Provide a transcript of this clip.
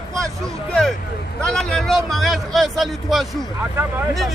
3 jours te. Tala lelo mariage oyo esali 3 jours. Nini?